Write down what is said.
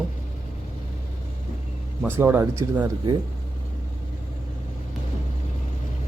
மசாலா வடை அடிச்சுட்டு தான் இருக்குது.